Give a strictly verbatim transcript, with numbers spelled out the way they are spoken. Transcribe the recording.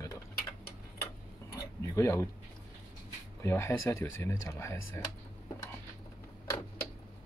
嗰度。如果有佢有 headset 條線咧，就落 headset。